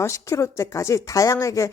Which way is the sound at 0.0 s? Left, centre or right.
Left.